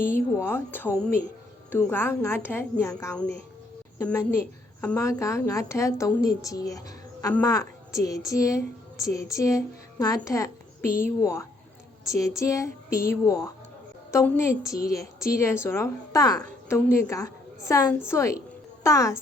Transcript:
比我聪明သူကငါထက်ဉာဏ်ကောင်းတယ်နံပါတ်2အမကငါထက်3နှစ်ကြီးတယ်အမ姐姐姐姐ငါထက်比我姐姐比我3နှစ်ကြီးတယ်ကြီးတယ်ဆိုတော့大3နှစ်က3岁大。